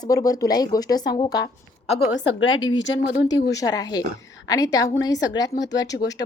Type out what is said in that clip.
बरोबर तुला एक गोष्ट सांगू का? अगं, सगळ्या डिव्हिजनमधून ती हुशार आहे आणि त्याहूनही सगळ्यात महत्त्वाची गोष्ट.